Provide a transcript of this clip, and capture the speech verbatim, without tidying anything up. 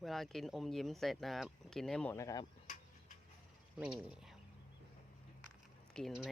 เวลากินอมยิ้มเสร็จนะครับ กินให้หมดนะครับ นี่ กินให้